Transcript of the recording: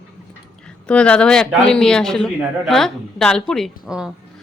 তোমার দাদাভাই এক্ষুনি নিয়ে আসলো। হ্যাঁ, ডালপুরি। ও।